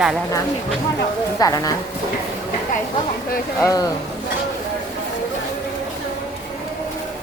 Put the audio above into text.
จ่ายแล้วนะ ฉันจ่ายแล้วนะ ไก่ก็ของเธอใช่ไหม เออ